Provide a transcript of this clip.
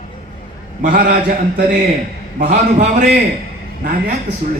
ಮಹಾರಾಜ ಅಂತಾನೆ, ಮಹಾನುಭಾವರೇ, ನಾನ್ಯಾಕೆ ಸುಳ್ಳು?